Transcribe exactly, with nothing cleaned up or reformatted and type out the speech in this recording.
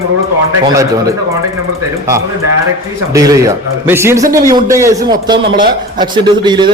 Contact Contact ഉണ്ട്. Contact number തരും. ആ. നമ്മൾ ഡയറക്റ്റ്ലി ഡീൽ ചെയ്യുക. മെഷീൻസിന്റെ യൂണിറ്റിന്റെ കേസ് മൊത്തം നമ്മളെ ആക്സിഡന്റ് ഡീൽ ചെയ്ത്.